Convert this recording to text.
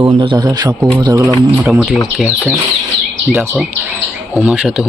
বন্ধু, তাছাড়া সব কবুতরগুলো মোটামুটি ওকে আছে। দেখো হুমার সাথে।